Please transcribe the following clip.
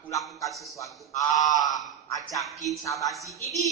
Lakukan sesuatu. Ajakin sama si ini.